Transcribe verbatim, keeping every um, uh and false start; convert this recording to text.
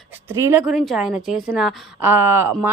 స్త్రీల గురించి ఆయన చేసిన ఆ.